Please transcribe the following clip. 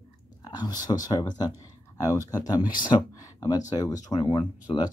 I'm so sorry about that. I almost got that mixed up. I meant to say it was 21, so that's